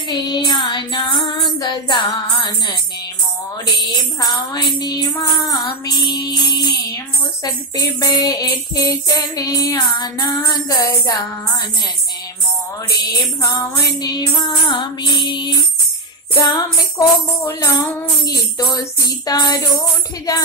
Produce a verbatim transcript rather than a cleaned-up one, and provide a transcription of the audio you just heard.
चले आना गजानन मोरे भवनवा में। मूसक पे बैठे चले आना गजानन मोरे भवनवा में। राम को बुलाऊंगी तो सीता रूठ जा।